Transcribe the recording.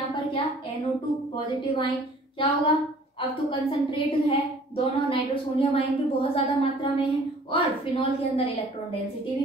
पर क्या NO2 positive ion क्या होगा, अब तो कंसंट्रेट है दोनों, नाइट्रोसोनियम आयन भी बहुत ज्यादा मात्रा में है और फिनॉल के अंदर इलेक्ट्रॉन डेंसिटी भी।